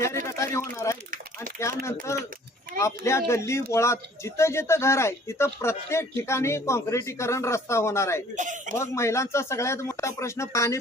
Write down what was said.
गटारी होणार आहे आणि त्यानंतर आपल्या गल्ली बोळात जिथं जिथं घर आहे तिथं प्रत्येक ठिकाणी कॉन्क्रिटीकरण रस्ता होणार आहे. मग महिलांचा सगळ्यात मोठा प्रश्न पाणी.